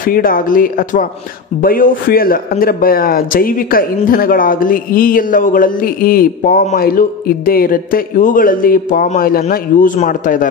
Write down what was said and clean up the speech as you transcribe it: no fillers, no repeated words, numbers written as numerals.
Feed ಆಗಲಿ ಅಥವಾ biofuel ಅಂದರೆ ಜೈವಿಕ ಇಂಧನಗಳಾಗಲಿ, ಈ ಎಲ್ಲವುಗಳಲ್ಲಿ ಈ ಪಾಮ್ ಆಯಿಲು ಇದ್ದೇ ಇರುತ್ತೆ. ಇವುಗಳಲ್ಲಿ ಈ ಪಾಮ್ ಆಯಿಲನ್ನು ಯೂಸ್ ಮಾಡ್ತಾ ಇದ್ದಾರೆ.